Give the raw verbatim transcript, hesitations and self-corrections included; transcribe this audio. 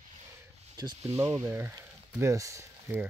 Just below there, this here.